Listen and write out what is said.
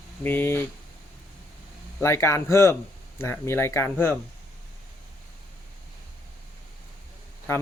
มี รายการเพิ่มนะมีรายการเพิ่ม ถ้า